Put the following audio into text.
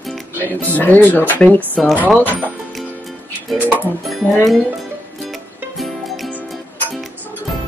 There you go, pink salt. Okay.